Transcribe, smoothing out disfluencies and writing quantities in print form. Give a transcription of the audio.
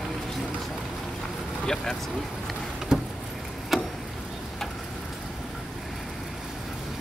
Yep, absolutely.